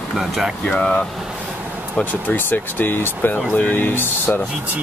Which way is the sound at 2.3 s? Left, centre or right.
Left.